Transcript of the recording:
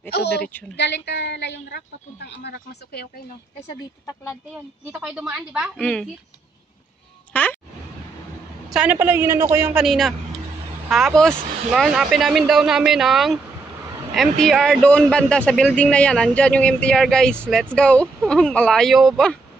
Ito, Oo, diretso na. Galing ka Lion Rock papuntang Amarak, mas okay-okay, no? Kaysa dito taklad yun. Dito kayo dumaan, di ba? Mm. Exit. Ha? Sana pala ginano ko yung kanina. Tapos, hanapin namin daw namin ang MTR doon banda sa building na yan. Andyan yung MTR, guys. Let's go. Malayo pa.